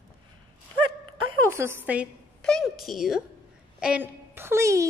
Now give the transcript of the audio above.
But I also say thank you and please.